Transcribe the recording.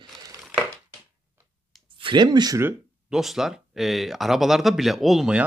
Fren müşürü dostlar, arabalarda bile olmayan.